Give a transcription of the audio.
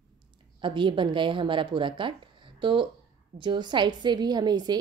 अब ये बन गया हमारा पूरा काट। तो जो साइड से भी हमें इसे